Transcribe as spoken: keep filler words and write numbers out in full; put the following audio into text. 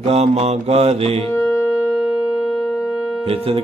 ग म ग रे, फिर से।